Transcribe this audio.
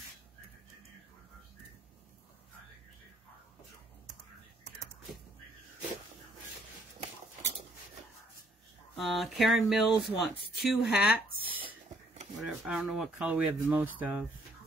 Karen Mills wants 2 hats. Whatever, I don't know what color we have the most of.